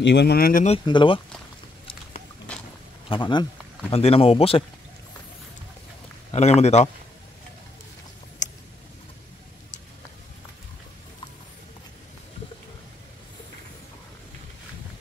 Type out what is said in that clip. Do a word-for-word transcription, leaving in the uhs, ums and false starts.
Iwan mo na lang dyan, oy, yung dalawa. Tama na. Hindi na maubos eh. Alagay mo dito.